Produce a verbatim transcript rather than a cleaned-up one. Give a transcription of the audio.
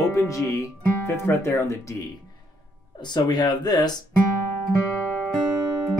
Open G, fifth fret there on the D. So we have this.